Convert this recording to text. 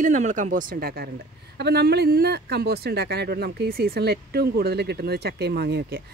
നമ്മൾ കമ്പോസ്റ്റ് ഉണ്ടാക്കാറുണ്ട്. അപ്പോൾ നമ്മൾ ഇന്ന് കമ്പോസ്റ്റ് ഉണ്ടാക്കാനായിട്ട് നമുക്ക് ഈ സീസണിൽ ഏറ്റവും കൂടുതൽ കിട്ടുന്നത് ചക്കയും മാങ്ങയൊക്കെ.